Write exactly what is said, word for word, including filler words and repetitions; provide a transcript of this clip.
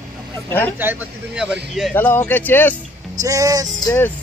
चाय पत्ती दुनिया भर की है। चलो okay, chess chess chess.